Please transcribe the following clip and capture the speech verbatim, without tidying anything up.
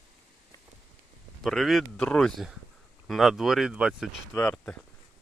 Привіт, друзі! На дворі двадцять четверте.